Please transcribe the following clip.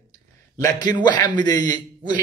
Laakiin waxaa mideeyey wixii.